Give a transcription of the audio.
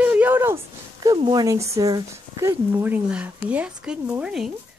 Yodels. Good morning, sir. Good morning, love. Yes, good morning.